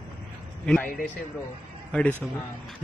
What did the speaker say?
5 days bro. 5 days.